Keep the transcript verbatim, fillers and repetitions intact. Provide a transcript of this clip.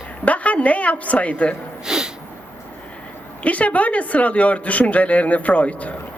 Daha ne yapsaydı? İşte böyle sıralıyor düşüncelerini Freud.